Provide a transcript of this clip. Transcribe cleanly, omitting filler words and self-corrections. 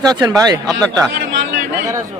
চাচ্ছেন ভাই আপনারটা?